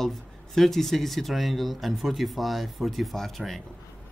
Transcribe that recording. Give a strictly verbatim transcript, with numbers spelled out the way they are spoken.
thirty sixty triangle, and forty-five forty-five triangle.